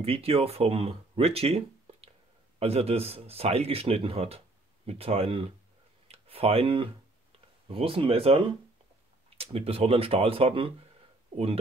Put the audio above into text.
Video vom Richie, als er das Seil geschnitten hat mit seinen feinen Russenmessern mit besonderen Stahlsorten. Und